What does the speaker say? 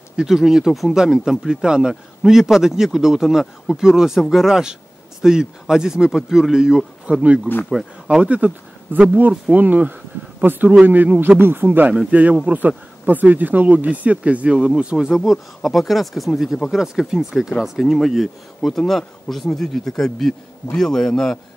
И тоже у нее там фундамент, там плита, она, ну ей падать некуда, вот она уперлась в гараж, стоит, а здесь мы подперли ее входной группой. А вот этот забор, он построенный, ну уже был фундамент, я его просто по своей технологии сеткой сделал ему свой забор, а покраска, смотрите, покраска финской краской, не моей. Вот она уже, смотрите, такая белая, она.